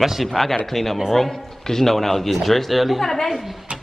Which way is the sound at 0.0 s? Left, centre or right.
Centre.